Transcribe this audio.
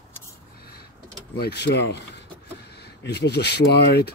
Like so. And you're supposed to slide.